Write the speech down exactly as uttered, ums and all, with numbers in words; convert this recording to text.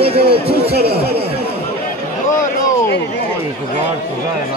Njegovog kuhara.